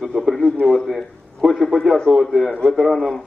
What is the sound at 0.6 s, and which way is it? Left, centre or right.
A man's voice, centre.